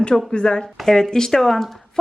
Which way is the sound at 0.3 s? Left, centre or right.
Left.